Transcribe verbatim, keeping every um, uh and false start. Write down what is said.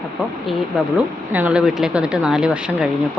അപ്പോൾ ഈ ബബ്ലു ഞങ്ങളുടെ വീട്ടിലേക്ക് വന്നിട്ട് നാല് വർഷം കഴിഞ്ഞപ്പോൾ.